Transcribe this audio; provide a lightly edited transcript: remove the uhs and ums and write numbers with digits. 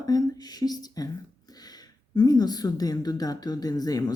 N 6n. Мінус 1 додати 1 взаємо.